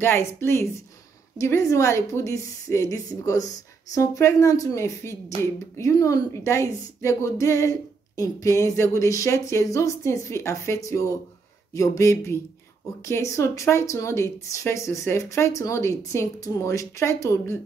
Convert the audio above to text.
Guys, please, the reason why I put this because some pregnant women fit dey, you know, that is, they go dey in pains, they go dey shed tears. Those things fit affect your baby. Okay, so try to not dey stress yourself, try to not dey think too much, try to.